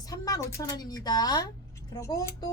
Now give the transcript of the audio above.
35,000원입니다. 그리고 또.